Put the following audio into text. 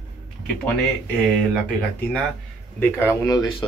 Que pone la pegatina de cada uno de estos.